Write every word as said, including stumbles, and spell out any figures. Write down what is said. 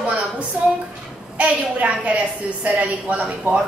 Van a buszunk, egy órán keresztül szerelik valami.